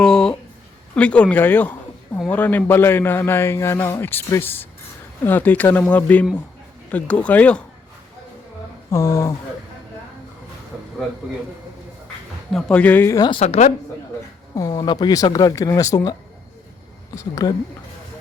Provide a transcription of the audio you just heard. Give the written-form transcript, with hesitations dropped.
Lig-on kayo. Mura ning balay na naay nga na express. Tika ng mga beam. Dagko kayo. Oh, Sagrad po yun. Napagay ha, sagrad. Sagrad. Oh, napagay sagrad kanang nastunga. Sagrad.